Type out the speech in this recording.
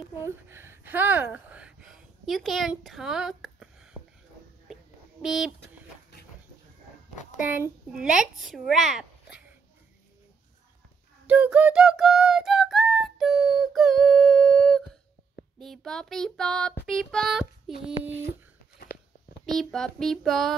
Huh? You can't talk. Beep. Then let's rap. Beep bop beep bop beep bop beep. Beep bop beep bop.